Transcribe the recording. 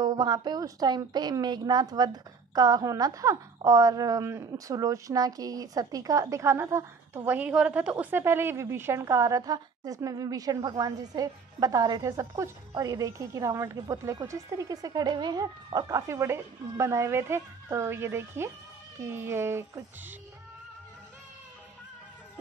तो वहाँ पे उस टाइम पे मेघनाथ वध का होना था और सुलोचना की सती का दिखाना था, तो वही हो रहा था। तो उससे पहले ये विभीषण का आ रहा था, जिसमें विभीषण भगवान जी से बता रहे थे सब कुछ। और ये देखिए कि रावण के पुतले कुछ इस तरीके से खड़े हुए हैं और काफ़ी बड़े बनाए हुए थे। तो ये देखिए कि ये कुछ।